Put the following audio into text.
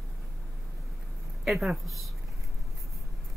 Eight of Pentacles.